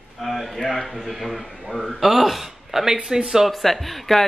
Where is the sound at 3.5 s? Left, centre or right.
Centre.